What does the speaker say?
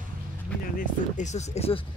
Miren esto, esos.